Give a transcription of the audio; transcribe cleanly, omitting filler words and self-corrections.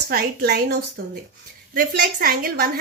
Straight line వస్తుంది. Reflex angle 1.